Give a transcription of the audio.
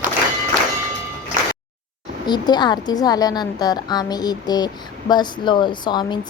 इथे आरती झाल्यानंतर आम्ही इथे बसलो. स्वामींचं.